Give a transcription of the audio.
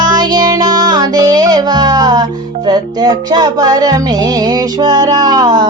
దేవా ప్రత్యక్ష పరమేశ్వరా.